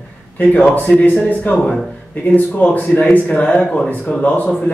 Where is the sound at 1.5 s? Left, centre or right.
Left.